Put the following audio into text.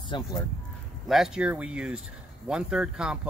Simpler. Last year we used 1/3 compost.